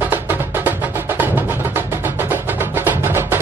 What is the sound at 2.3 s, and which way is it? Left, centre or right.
Music, right.